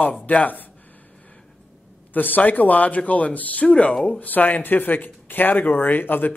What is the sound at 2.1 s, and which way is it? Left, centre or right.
A man's voice, left.